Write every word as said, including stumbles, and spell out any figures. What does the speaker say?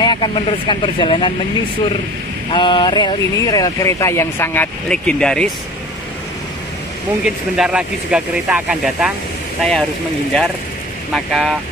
Saya akan meneruskan perjalanan menyusur uh, rel ini, rel kereta yang sangat legendaris. Mungkin sebentar lagi juga kereta akan datang. Saya harus menghindar, maka.